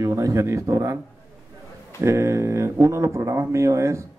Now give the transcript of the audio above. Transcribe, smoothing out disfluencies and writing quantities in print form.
Una higienista oral. Uno de los programas míos es